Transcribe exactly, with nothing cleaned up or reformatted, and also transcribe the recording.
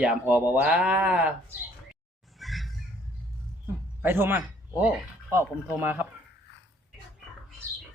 ยามพอบอกว่า ไปโทรมา โอ้พ่อผมโทรมาครับ